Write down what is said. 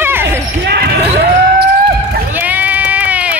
Yay!